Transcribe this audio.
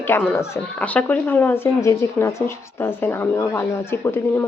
কেমন আছেন? আশা করি ভালো আছেন। যে যেখানে আছেন সুস্থ আছেন, আমিও ভালো আছি। প্রতিদিনের।